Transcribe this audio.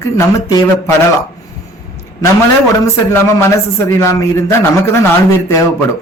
நம்ம தேவைப்படலாம். நம்மளே உடம்பு சரியில்லாம மனசு சரியில்லாம இருந்தா நமக்கு தான் 4 பேர் தேவைப்படும்.